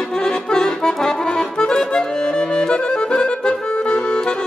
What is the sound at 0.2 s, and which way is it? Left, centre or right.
Accordion, centre.